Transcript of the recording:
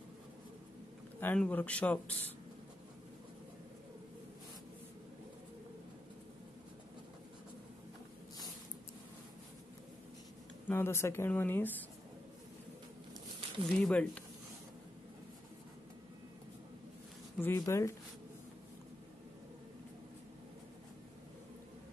And workshops. Now the second one is V-belt. V-belt.